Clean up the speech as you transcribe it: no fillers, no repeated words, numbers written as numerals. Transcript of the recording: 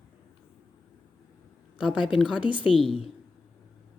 ต่อไปเป็นข้อที่ 4